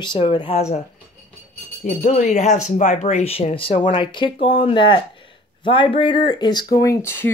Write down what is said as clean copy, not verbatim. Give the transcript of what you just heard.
So it has the ability to have some vibration. So when I kick on that vibrator, it's going to